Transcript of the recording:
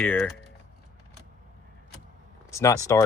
Here. It's not starting.